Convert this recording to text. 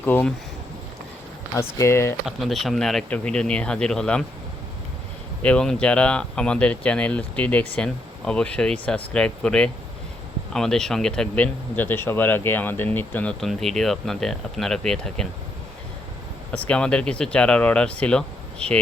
আলাইকুম। আজকে আপনাদের সামনে আরেকটা ভিডিও নিয়ে হাজির হলাম এবং যারা আমাদের চ্যানেলটি দেখছেন অবশ্যই সাবস্ক্রাইব করে আমাদের সঙ্গে থাকবেন, যাতে সবার আগে আমাদের নিত্য নতুন ভিডিও আপনারা পেয়ে থাকেন। আজকে আমাদের কিছু চারার অর্ডার ছিল, সেই।